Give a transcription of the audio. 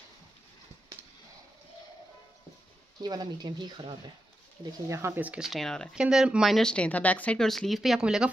ये वाला मीडियम ही ख़राब है, देखिए यहाँ पे इसके स्टेन आ रहा है। इसके अंदर माइनर स्टेन था बैक साइड पे और स्लीव पे आपको मिलेगा।